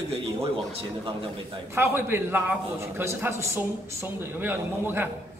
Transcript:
这个也会往前的方向被带。它会被拉过去，可是它是松松的，有没有？你摸摸看。